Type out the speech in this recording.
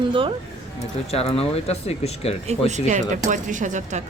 সুন্দর। এটা 4 আনা ওয়েট আছে, 21 ক্যারেট, 21 ক্যারেটে 35,000 টাকা। 35,000 টাকা।